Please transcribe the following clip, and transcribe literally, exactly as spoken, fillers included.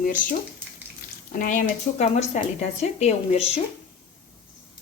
ઉમેરશું અને અહીંયા મેં સૂકા મરચાં લીધા છે તે ઉમેરશું.